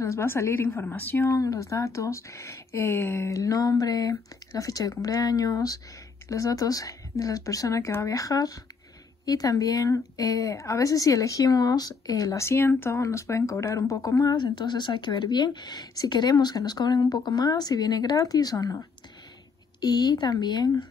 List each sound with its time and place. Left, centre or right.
0.0 s speech: left
1.1 s speech: left
12.4 s speech: left
14.3 s a woman's voice: left
19.8 s a woman's voice: left